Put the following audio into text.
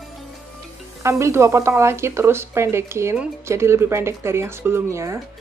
Ambil dua potong lagi terus pendekin, jadi lebih pendek dari yang sebelumnya.